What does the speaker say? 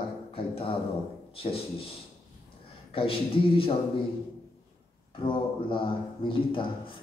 kajtado ĉesis. Kaj ŝi diris al mi: pro la milita.